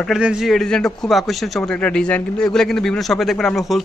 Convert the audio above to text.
একটা ডিজাইন, এই ডিজাইনটা খুব আকর্ষণীয় চমৎকার একটা ডিজাইন কিন্তু। এগুলো কিন্তু বিভিন্ন শপে দেখবেন আপনি।